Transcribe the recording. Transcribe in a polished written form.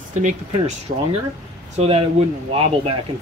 To make the printer stronger so that it wouldn't wobble back and